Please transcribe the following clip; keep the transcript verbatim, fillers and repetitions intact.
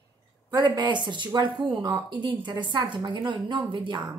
Potrebbe esserci qualcuno di interessante ma che noi non vediamo.